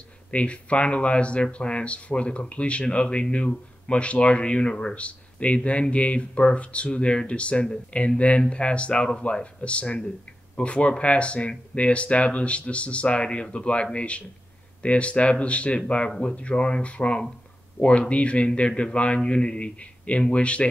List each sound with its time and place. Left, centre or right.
0.3 s speech: left